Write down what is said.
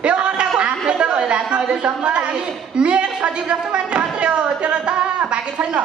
यो अर्काको आफै त भइरहेको छ अहिलेसम्म। हामी मेयर सचिव जस्तो मान्छे मात्रै हो, तेरो त बाँकी छैन।